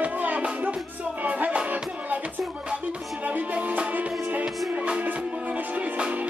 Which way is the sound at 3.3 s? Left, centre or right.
Right.